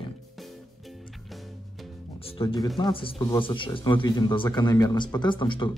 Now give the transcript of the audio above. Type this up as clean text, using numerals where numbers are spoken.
Вот 119, 126. Ну вот видим, да, закономерность по тестам, что